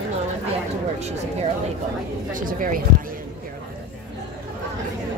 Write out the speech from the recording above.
No, I'm back to work. She's a paralegal. She's a very high-end paralegal.